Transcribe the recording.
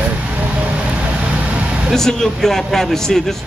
This is a loop you all probably see. This